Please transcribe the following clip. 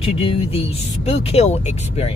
To do the Spookhill experience.